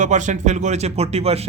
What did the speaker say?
Percent fail করেছে? 40%।